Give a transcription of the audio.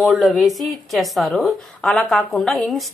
మోల్డ్లో వేసి చేస్తారు. అలా కాకుండా.